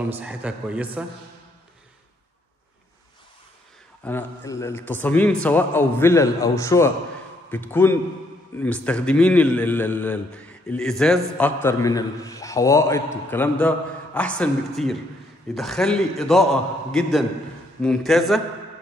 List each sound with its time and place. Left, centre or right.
0.0 s a man's voice: centre
4.0 s a man's voice: centre